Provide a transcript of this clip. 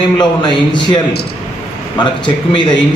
లో ఉన్న ఇనిషియల్ మనకు చెక్ మీద.